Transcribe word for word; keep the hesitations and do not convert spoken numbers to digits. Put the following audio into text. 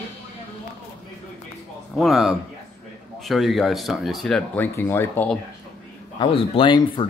I want to show you guys something. You see that blinking light bulb? I was blamed for